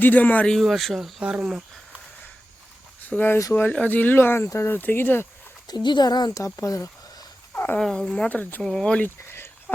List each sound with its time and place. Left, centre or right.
0.0 s speech: left
0.5 s speech: centre
1.2 s speech: centre
3.0 s speech: left
5.6 s speech: left
6.4 s speech: left
7.5 s dog: left
7.8 s speech: centre
8.4 s speech: left
8.6 s speech: centre
9.0 s a sound: left
9.7 s a sound: centre